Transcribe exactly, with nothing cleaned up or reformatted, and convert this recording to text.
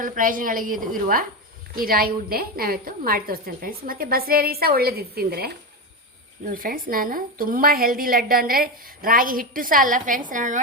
ಪ್ರಯೋಜನಗಳಿಗೆ ಇರುವ ಈ ರಾಗಿ ಉಂಡೆ ನಾವಿವತ್ತು ಮಾಡಿ ತೋರಿಸ್ತೇನೆ ಫ್ರೆಂಡ್ಸ್. ಮತ್ತು ಬಸರೇರಿ ಸಹ ಒಳ್ಳೇದಿತ್ತು ತಿಂದರೆ. ನೋಡಿ ಫ್ರೆಂಡ್ಸ್, ನಾನು ತುಂಬ ಹೆಲ್ದಿ ಲಡ್ಡು ಅಂದರೆ ರಾಗಿ ಹಿಟ್ಟು ಸಹ ಅಲ್ಲ ಫ್ರೆಂಡ್ಸ್, ನಾನು.